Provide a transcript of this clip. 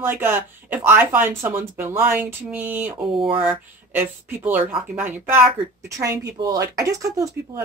If I find someone's been lying to me, or if people are talking behind your back or betraying people, like, I just cut those people out.